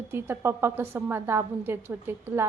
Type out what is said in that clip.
होती तर पप्पा कसं दाबून देत होते.